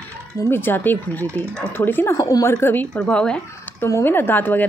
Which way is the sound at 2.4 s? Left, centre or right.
Left.